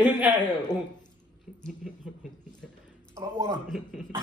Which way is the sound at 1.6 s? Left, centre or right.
Centre.